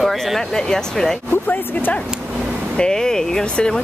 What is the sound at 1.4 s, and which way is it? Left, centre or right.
Speech, left.